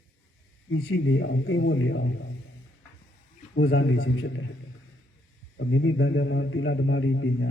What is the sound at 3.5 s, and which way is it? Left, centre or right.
Speech, left.